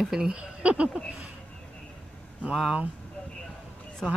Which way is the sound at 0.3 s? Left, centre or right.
Right.